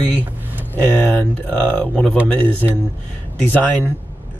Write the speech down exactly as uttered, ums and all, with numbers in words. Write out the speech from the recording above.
And uh, one of them is in design.